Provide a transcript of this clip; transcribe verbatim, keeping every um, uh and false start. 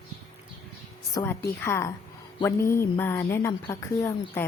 สวัสดีค่ะ วันนี้มาแนะนำพระเครื่องแต่